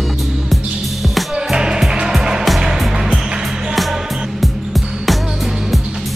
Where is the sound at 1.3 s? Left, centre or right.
Centre.